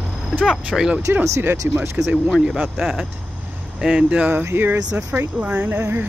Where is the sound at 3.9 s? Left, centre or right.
Right.